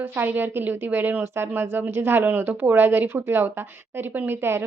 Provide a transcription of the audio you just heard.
Sari wear केली होती वेळेनुसार माझं म्हणजे झालं नव्हतं. पोळा जरी फुटला होता तरी पण मी तयार.